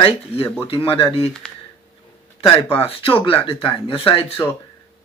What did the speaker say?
Yeah, but him mother the type of struggle at the time. You see it? So.